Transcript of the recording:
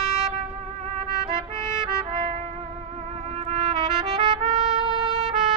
(no speech)